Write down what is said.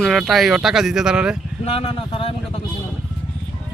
আপনারা টাকা দিতে তারা? না না না, তারা এমন কথা কইছে না।